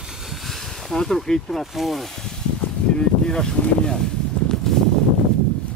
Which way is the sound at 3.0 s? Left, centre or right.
Centre.